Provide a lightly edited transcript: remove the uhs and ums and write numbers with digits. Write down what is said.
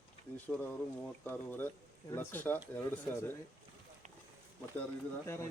ಈಶ್ವರ ಅವರು 36.5 ಲಕ್ಷ 2 ಸಾರಿ. ಮತ್ತೆ ಯಾರು ಇದ್ದೀರಾ?